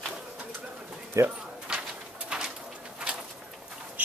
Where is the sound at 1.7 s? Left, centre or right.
Centre.